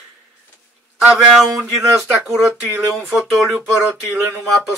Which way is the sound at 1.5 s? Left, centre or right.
Right.